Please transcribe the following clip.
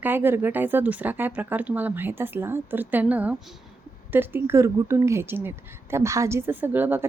काय गरगटायचा दुसरा काय प्रकार तुम्हाला माहीत असला तर त्यानं तर ती गरगुटून घ्यायची नीट. त्या भाजीचं सगळं बघा.